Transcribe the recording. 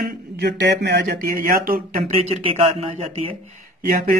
जो टैप में आ जाती है या तो टेम्परेचर के कारण आ जाती है या फिर।